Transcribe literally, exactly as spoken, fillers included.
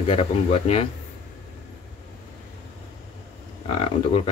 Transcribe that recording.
Negara pembuatnya. Nah, untuk kulkas.